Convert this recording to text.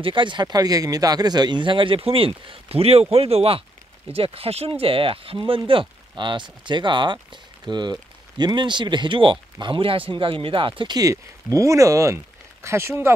제까지 살포할 계획입니다. 그래서 인산가리 제품인 브리오 골드와 이제 칼슘제 한 번 더 제가 그 연면 시비를 해주고 마무리할 생각입니다. 특히 무는 칼슘과